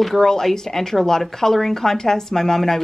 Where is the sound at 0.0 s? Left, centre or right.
Centre.